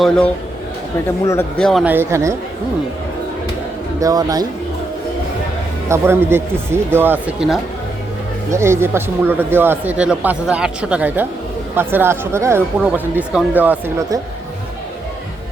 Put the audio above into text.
হলো আপনার এটা মূল্যটা দেওয়া নাই এখানে, দেওয়া নাই। তারপরে আমি দেখতেছি দেওয়া আছে কিনা। এই যে পাশে মূল্যটা দেওয়া আছে, এটা হলো 5800 টাকা। এটা 5800 টাকা এবং 15% ডিসকাউন্ট দেওয়া আছে এগুলোতে।